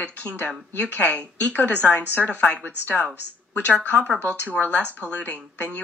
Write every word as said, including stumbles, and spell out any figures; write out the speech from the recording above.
Kingdom, U K, Ecodesign certified wood stoves, which are comparable to or less polluting than U.